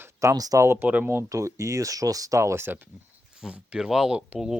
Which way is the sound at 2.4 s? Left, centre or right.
Right.